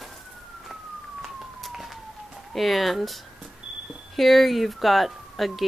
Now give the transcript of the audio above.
And here you've got a